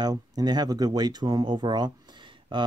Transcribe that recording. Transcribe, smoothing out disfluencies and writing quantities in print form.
And they have a good weight to them overall.